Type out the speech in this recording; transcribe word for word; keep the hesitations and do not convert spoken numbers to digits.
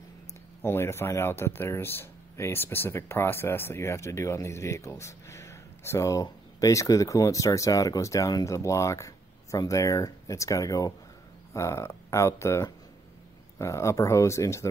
only to find out that there's a specific process that you have to do on these vehicles. So basically the coolant starts out, it goes down into the block. From there, it's gotta go uh, out the uh, upper hose into the